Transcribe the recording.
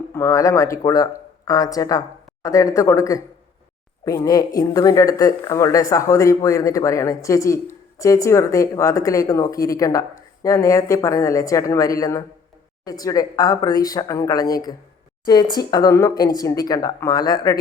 മാല മാറ്റിക്കൊള്ളുക. ആ ചേട്ടാ, അതെടുത്ത് കൊടുക്ക്. പിന്നെ ഇന്ദുവിന്റെ അടുത്ത് അവളുടെ സഹോദരി പോയിരുന്നിട്ട് പറയാണ്, ചേച്ചി ചേച്ചി വെറുതെ വാതുക്കലേക്ക് നോക്കിയിരിക്കണ്ട. ഞാൻ നേരത്തെ പറഞ്ഞതല്ലേ ചേട്ടൻ വരില്ലെന്ന്. ചേച്ചിയുടെ ആ പ്രതീക്ഷ അങ്ങ് കളഞ്ഞേക്ക്. ചേച്ചി അതൊന്നും ഇനി ചിന്തിക്കണ്ട. മാല റെഡി.